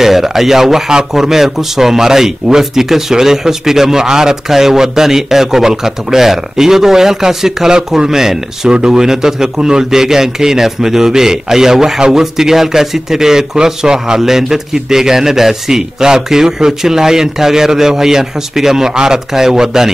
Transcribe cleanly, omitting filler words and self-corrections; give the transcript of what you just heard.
Ayaa waxaa kormeer ku soo maray wafdi ka socday xusbiga mucaaradka ee Wadani ee gobolka Togdheer, iyadoo ay halkaasi kala kulmeen soo dhoweyno dadka ku nool deegaanka Inaaf Madoobe. Ayaa waxaa wafdigii halkaasi tegay ay kula soo hadleen dadkii deegaanadaasi qaabkay u xoojin lahaayeen taageerada ay u hayaan xusbiga mucaaradka ee Wadani.